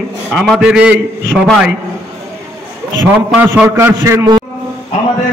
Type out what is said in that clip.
আমাদের এই সবাই শম্পা সরকার সেন আমাদের।